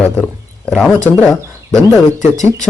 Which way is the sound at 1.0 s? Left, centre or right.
Centre.